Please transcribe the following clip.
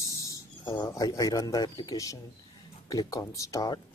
I run the application, click on start.